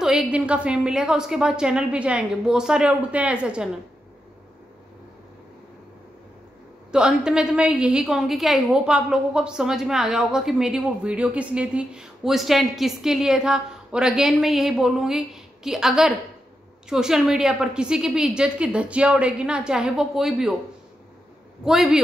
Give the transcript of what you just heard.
तो एक दिन का फेम मिलेगा, उसके बाद चैनल भी जाएंगे, बहुत सारे उड़ते हैं ऐसे चैनल। तो अंत में तो मैं यही कहूंगी कि I hope आप लोगों को अब समझ में आ गया होगा कि मेरी वो वीडियो किस लिए थी, वो स्टैंड किसके लिए था। और अगेन मैं यही बोलूँगी कि अगर सोशल मीडिया पर किसी की भी इज्जत की धज्जियाँ उड़ेगी ना, चाहे वो कोई भी हो, कोई भी।